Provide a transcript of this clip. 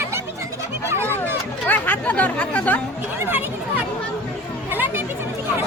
ওই হাতটা ধর, হাতটা ধর।